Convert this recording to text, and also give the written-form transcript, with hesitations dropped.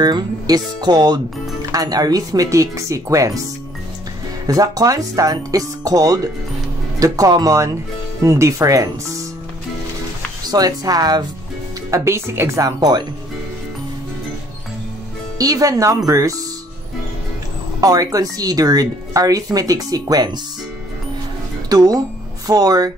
Is called an arithmetic sequence. The constant is called the common difference. So let's have a basic example. Even numbers are considered arithmetic sequence. 2, 4,